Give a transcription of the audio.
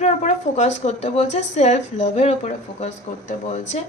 উপরে ফোকাস করতে বলছে, সেলফ লাভের উপরে ফোকাস করতে বলছে।